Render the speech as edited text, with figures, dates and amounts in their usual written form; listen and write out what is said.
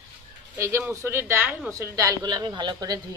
এই যে মুসুরির ডাল, মুসুরির ডালগুলো আমি ভালো করে ধুয়ে।